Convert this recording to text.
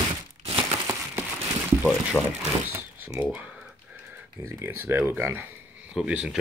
Thought I'd try. There's some more things again. So there we're going. Hope you enjoy.